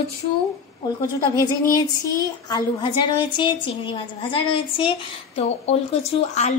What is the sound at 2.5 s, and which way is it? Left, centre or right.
Speech, centre.